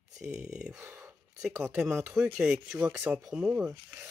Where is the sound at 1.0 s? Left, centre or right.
Centre.